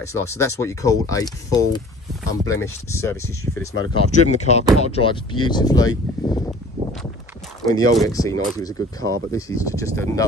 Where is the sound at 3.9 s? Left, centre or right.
Left.